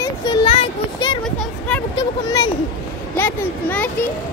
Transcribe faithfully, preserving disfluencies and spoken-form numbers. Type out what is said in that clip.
تنسوا ال like وال share وال subscribe واكتبوا comment، لا تنسوا، ماشي.